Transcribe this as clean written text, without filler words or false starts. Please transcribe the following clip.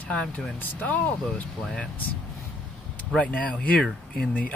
Time to install those plants right now here in the